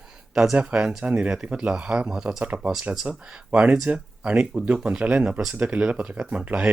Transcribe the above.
ताज्या फळांच्या निर्यातीमधला हा महत्त्वाचा टप्पा असल्याचं वाणिज्य आणि उद्योग मंत्रालयानं प्रसिद्ध केलेल्या पत्रकात म्हटलं आहे.